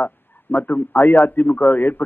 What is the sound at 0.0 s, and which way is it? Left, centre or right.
A man's voice, left.